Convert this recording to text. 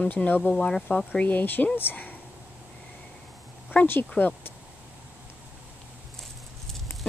To Noble Waterfall Creations. Crunchy Quilt.